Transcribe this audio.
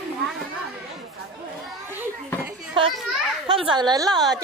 Phoj Ntxawm lawv loj.